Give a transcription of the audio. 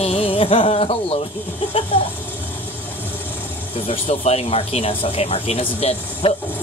Loading. Because they're still fighting Marquinhos. Okay, Marquinhos is dead. Huh.